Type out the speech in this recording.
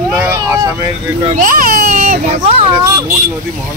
আসামের এটা মূল নদী।